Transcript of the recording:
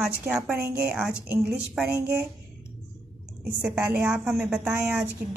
आज क्या पढ़ेंगे? आज इंग्लिश पढ़ेंगे। इससे पहले आप हमें बताएं आज की।